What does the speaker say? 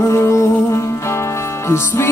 Room. 'Cause we